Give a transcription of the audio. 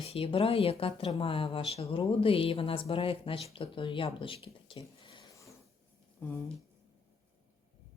Фібра, яка тримає ваші груди, і вона збирає їх, начебто то яблучки такі.